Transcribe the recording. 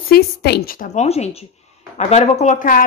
Consistente, tá bom, gente? Agora eu vou colocar